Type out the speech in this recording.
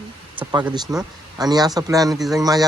चपाक दिसणं. आणि असा प्लॅन आहे तिचा की माझ्या.